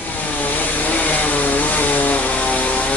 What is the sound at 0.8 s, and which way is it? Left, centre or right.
Chainsaw, left.